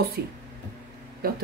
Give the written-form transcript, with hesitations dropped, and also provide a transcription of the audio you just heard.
Sí.